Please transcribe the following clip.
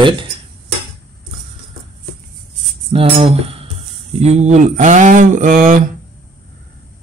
Now you will have a